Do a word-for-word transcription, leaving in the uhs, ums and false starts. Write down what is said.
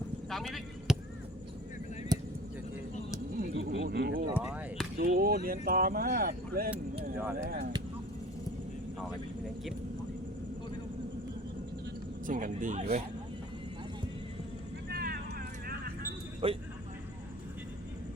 ดูดู ร้อย ดูเนียนตามากเล่น ยอดเลย ต่อกันในกิฟ ชิงกันดีเว้ย เฮ้ย